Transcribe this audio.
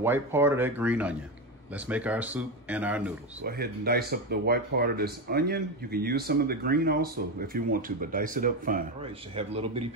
White part of that green onion. Let's make our soup and our noodles. Go ahead and dice up the white part of this onion. You can use some of the green also if you want to, but dice it up fine. All right, you should have little bitty